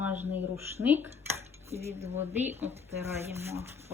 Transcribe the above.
Бумажний рушник від води обтираємо.